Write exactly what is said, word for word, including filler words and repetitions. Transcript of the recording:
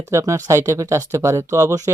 আপনার side effect আসতে পারে। তো অবশ্যই।